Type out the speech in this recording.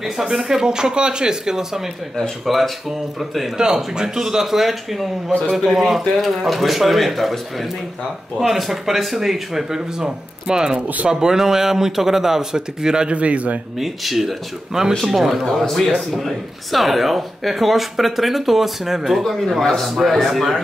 Fiquei sabendo que é bom. Que chocolate é esse que é lançamento aí? É, chocolate com proteína. Então, pedi tudo do Atlético e não vai poder tomar. Né? Vou experimentar, vou experimentar. Pô. Mano, isso aqui parece leite, velho. Pega a visão. Mano, o sabor não é muito agradável. Você vai ter que virar de vez, velho. Mentira, tio. Não é muito bom. Tão ruim assim, velho. Sério? É que eu gosto de pré-treino doce, né, velho? Todo aminoácido é azedo.